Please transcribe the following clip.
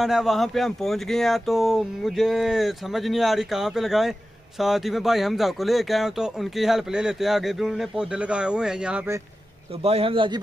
वहाँ पे हम पहुँच गए हैं, तो मुझे समझ नहीं आ रही कहाँ पे लगाएं। साथ ही में भाई हमजा को लेके आए तो उनकी हेल्प ले लेते हैं। आगे भी उन्होंने पौधे लगाए हुए हैं यहाँ पे। तो भाई हमजा जी।